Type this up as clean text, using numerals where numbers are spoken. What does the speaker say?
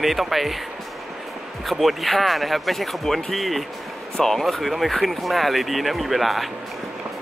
นี้ต้องไป ขบวนที่ 5 นะครับ ไม่ใช่ขบวนที่ 2 ก็คือต้องไปขึ้นข้างหน้าเลยดีนะมีเวลา